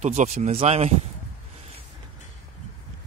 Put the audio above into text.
Тут зовсім не зайвий.